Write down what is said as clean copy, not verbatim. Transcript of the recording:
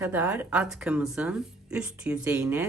Kadar atkımızın üst yüzeyine.